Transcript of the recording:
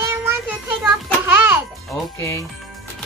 I want to take off the head. Okay.